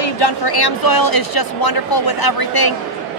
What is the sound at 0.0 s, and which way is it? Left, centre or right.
Speech, left.